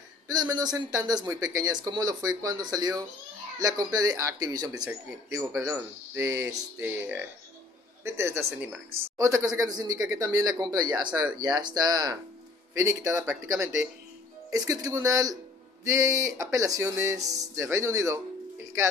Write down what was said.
Pero al menos en tandas muy pequeñas, como lo fue cuando salió la compra de Activision Blizzard, digo, perdón, de Bethesda ZeniMax. Otra cosa que nos indica que también la compra ya está finiquitada prácticamente, es que el Tribunal de Apelaciones del Reino Unido, el CAT,